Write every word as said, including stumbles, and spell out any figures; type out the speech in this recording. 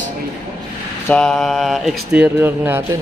Sa exterior natin.